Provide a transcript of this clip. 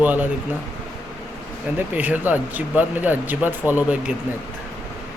आला तिथनं, कारण ते पेशंटचा अजिबात म्हणजे अजिबात फॉलोबॅक घेत नाहीत.